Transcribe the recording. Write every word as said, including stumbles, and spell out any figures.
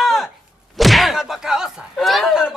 कर बका हो सा।